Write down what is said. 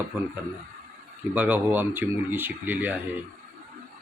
Phone करणार की बघा हो, आमची मुलगी शिकलेली आहे.